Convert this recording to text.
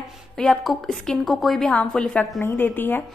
ये आपको स्किन को कोई भी हार्मफुल इफेक्ट नहीं देती है।